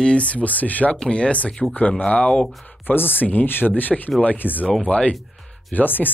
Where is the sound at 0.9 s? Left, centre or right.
Left.